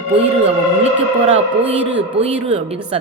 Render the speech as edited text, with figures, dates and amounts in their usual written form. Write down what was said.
போயிரு, அவள் முழிக்க போகிறா, போயிரு போயிரு அப்படின்னு.